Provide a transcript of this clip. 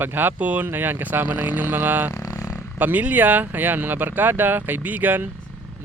Paghapon, ayan, kasama ng inyong mga pamilya, ayan, mga barkada, kaibigan.